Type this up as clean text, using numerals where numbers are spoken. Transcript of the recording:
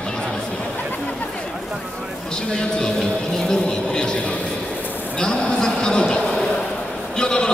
任せますよ。星のやつはもうこのノルマをクリアしてからです。何部咲きかどうか。いやだから。